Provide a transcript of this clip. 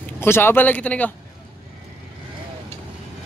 खुशाब वाला कितने का?